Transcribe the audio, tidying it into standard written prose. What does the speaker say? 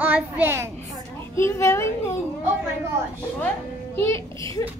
Offense. He really did. Oh my gosh. What? He.